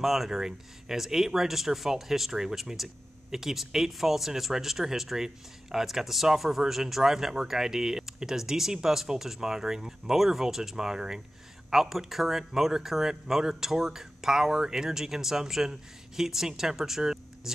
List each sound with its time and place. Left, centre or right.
0.0 s speech: centre